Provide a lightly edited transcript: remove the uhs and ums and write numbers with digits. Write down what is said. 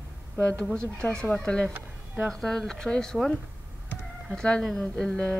بقى ال deposit بتاعي 7000. ده هختار ال choice 1، هيطلع لي.